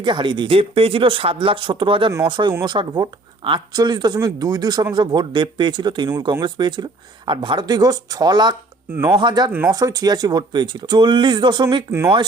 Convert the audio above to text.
হারিয়ে দিয়েছে। দেব পেয়েছিল 7,17,959 ভোট, 48.22% ভোট দেব পেয়েছিল, তৃণমূল কংগ্রেস পেয়েছিল। আর ভারতী ঘোষ 6,09,986 ভোট পেয়েছিল, 40.9।